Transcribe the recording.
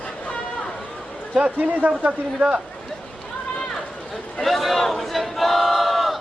자, 팀 인사 부탁드립니다. 안녕하세요, 홀스입니다.